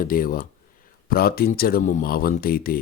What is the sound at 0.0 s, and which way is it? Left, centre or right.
Speech, left.